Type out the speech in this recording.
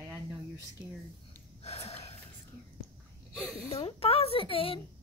I know you're scared. It's okay to be scared. Don't pause it.